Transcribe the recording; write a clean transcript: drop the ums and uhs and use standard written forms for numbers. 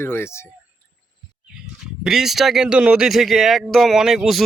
রয়েছে। ব্রিজটা কিন্তু নদী থেকে একদম অনেক উঁচু।